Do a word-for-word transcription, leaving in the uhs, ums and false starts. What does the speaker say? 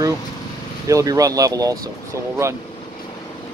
It'll be run level also. So we'll run.